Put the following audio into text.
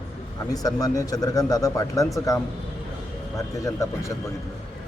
आम्ही सन्मान्य चंद्रकांत दादा पाटलांचं काम भारतीय जनता पक्षात बघितलं.